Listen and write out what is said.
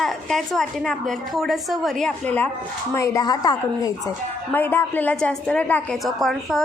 त्याच वाटीने आपल्याला थोडंसं वरी आपल्याला मैदा हा टाकून घ्यायचा आहे. मैदा आपल्याला जास्त नाही टाकायचा, कॉर्नफ्लॉवर.